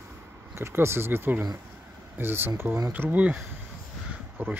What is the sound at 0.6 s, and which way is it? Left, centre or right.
Speech, right.